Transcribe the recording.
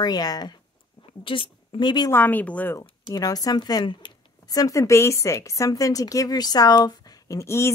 Just maybe Lamy Blue, you know, something basic, something to give yourself an easy.